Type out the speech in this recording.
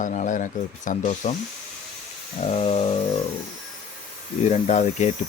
அதனால் எனக்கு சந்தோஷம். இது ரெண்டாவது கேட்டு.